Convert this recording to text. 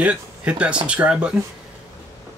Hit that subscribe button.